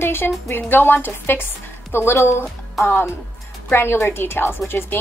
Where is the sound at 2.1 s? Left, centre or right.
Left.